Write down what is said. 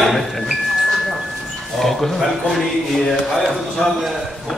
Einmitt. Og velkomin í bæjarfundarsal.